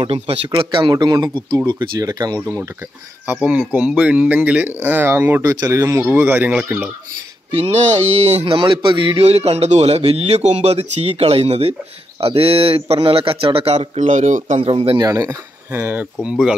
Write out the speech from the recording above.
പശുക്കളൊക്കെ അങ്ങോട്ടും ഇങ്ങോട്ടും കുത്തുകൂടുകയൊക്കെ ചെയ്യും ഇടയ്ക്ക് അങ്ങോട്ടും ഇങ്ങോട്ടൊക്കെ. അപ്പം കൊമ്പ് ഉണ്ടെങ്കിൽ അങ്ങോട്ട് ചില മുറിവ് കാര്യങ്ങളൊക്കെ ഉണ്ടാവും. പിന്നെ ഈ നമ്മളിപ്പോൾ വീഡിയോയിൽ കണ്ടതുപോലെ വലിയ കൊമ്പ് അത് ചീ കളയുന്നത് അത് ഈ പറഞ്ഞ പോലെ കച്ചവടക്കാർക്കുള്ള ഒരു തന്ത്രം തന്നെയാണ് കൊമ്പ്.